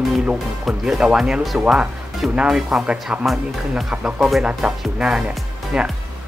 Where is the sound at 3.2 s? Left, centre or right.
Centre.